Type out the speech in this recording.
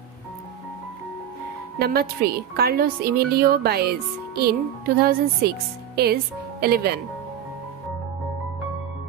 Number 3. Carlos Emilio Baez in 2006, age 11.